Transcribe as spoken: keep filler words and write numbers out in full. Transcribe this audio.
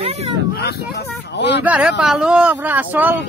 এইবাৰহে পালো আপোনাৰ আচল।